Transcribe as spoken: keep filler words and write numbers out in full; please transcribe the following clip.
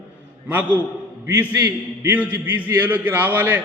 మాకు BC D నుంచి BC ఏలోకి రావాలి.